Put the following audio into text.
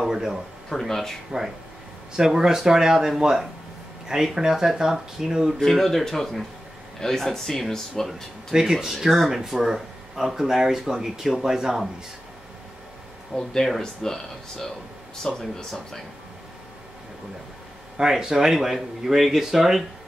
We're doing. Pretty much. Right. So we're going to start out in what? How do you pronounce that, Tom? Kino der Toten. At least that seems what it I think it's German for Uncle Larry's going to get killed by zombies. Well, der is the, so something to something. Whatever. All right, so anyway, you ready to get started?